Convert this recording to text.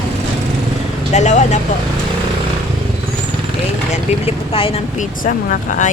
Dalawa na po. Okay, yan. Bibili po tayo ng pizza, mga ka.